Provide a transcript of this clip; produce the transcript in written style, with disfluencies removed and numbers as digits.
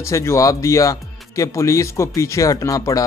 से जवाब दिया कि पुलिस को पीछे हटना पड़ा।